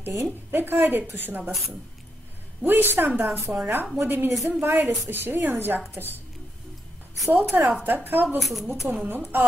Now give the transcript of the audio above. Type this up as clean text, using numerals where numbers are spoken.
Ekleyin ve kaydet tuşuna basın. Bu işlemden sonra modeminizin wireless ışığı yanacaktır. Sol tarafta kablosuz butonunun